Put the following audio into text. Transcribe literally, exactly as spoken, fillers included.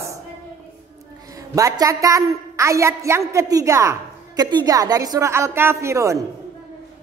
Bacakan ayat yang ketiga. Ketiga dari surah Al-Kafirun.